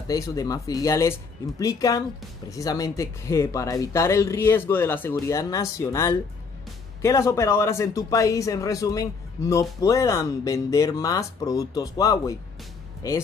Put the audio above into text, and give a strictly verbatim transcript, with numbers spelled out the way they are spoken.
Y sus demás filiales implican precisamente que para evitar el riesgo de la seguridad nacional, que las operadoras en tu país, en resumen, no puedan vender más productos Huawei.